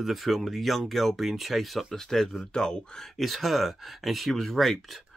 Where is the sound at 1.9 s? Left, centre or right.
Centre.